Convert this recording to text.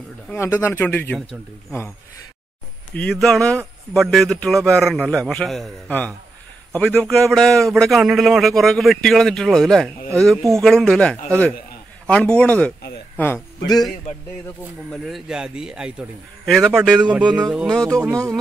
എന്നിട്ട് നനച്ചോണ്ടിരിക്കും. ആ, ഇതാണ് ബഡ് ചെയ്തിട്ടുള്ള വേറെ എണ്ണം അല്ലേ മാഷെ? ആ, അപ്പൊ ഇതൊക്കെ ഇവിടെ കാണുന്നുണ്ടല്ലോ മാഷെ, കുറെ ഒക്കെ വെട്ടി കളഞ്ഞിട്ടുള്ളത് അല്ലേ? അത് പൂക്കളുണ്ട് അല്ലേ? അത് ആൺപൂവാണത്. ആ, ഇത് ബഡ് ചെയ്ത കൊമ്പുമ്മല് ജാതി ആയി തുടങ്ങി. ഏതാ ബഡ് ചെയ്ത് കൊമ്പ്? ഒന്ന്.